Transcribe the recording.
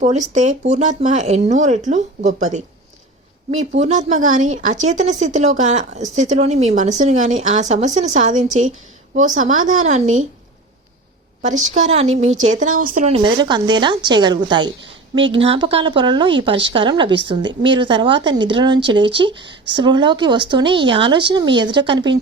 పోలిస్తే పూర్ణాత్మ ఎన్నో రెట్లు గొప్పది. మీ పూర్ణాత్మ కానీ అచేతన స్థితిలోని మీ మనసును కానీ ఆ సమస్యను సాధించి ఓ సమాధానాన్ని, పరిష్కారాన్ని మీ చేతనావస్థలోని మెదడుకు అందేలా చేయగలుగుతాయి. మీ జ్ఞాపకాల పొరల్లో ఈ పరిష్కారం లభిస్తుంది. మీరు తర్వాత నిద్ర నుంచి లేచి స్పృహలోకి వస్తూనే ఈ ఆలోచన మీ ఎదుట.